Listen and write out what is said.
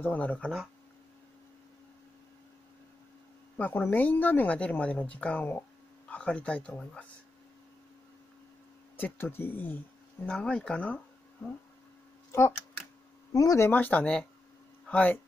どうなるかな。まあ、このメイン画面が出るまでの時間を測りたいと思います。ZTE。長いかな。あ、もう出ましたね。はい。